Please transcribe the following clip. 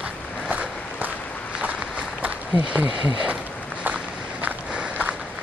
へへへ。